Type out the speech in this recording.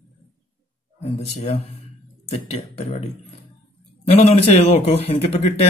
എന്താ ചെയ്യാ, തെറ്റിയ പരിപാടി. നിങ്ങളൊന്നുകൂടി ചെയ്ത് നോക്കൂ. എനിക്കിപ്പോ കിട്ടിയ.